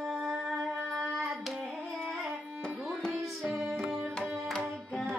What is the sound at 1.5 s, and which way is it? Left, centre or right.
Carnatic music, centre.